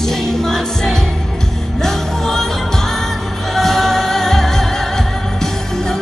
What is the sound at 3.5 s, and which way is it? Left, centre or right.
Music, centre.